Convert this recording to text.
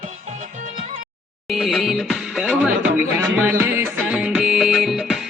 तवा तू ह्या मला सांगेल.